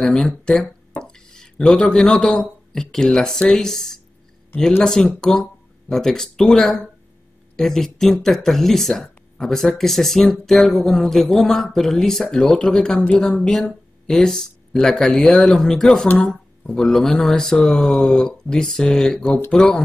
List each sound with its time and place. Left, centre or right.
0.0 s speech: centre
13.1 s speech: left
13.4 s speech: centre
16.1 s speech: left
16.6 s speech: centre